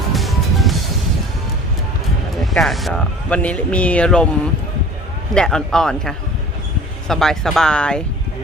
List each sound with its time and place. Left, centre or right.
0.1 s music: centre
2.4 s speech: centre
5.3 s speech: centre